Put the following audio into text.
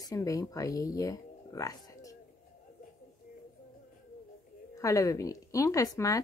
به این پایه وسطی. حالا ببینید این قسمت.